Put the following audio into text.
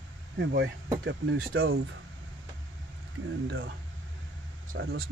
Anyway, picked up a new stove and decided let's